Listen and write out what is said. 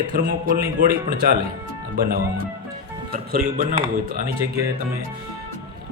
થર્મોકોલની ગોળી પણ ચાલે આ બનાવવામાં. ફરફરિયું બનાવવું હોય તો આની જગ્યાએ તમે.